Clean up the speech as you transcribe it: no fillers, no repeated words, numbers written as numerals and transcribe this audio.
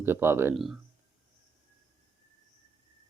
পাবেন।